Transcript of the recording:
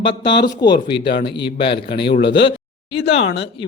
86 square feet ആണ് ഈ balcony ഉള്ളത്. ഇതാണ്.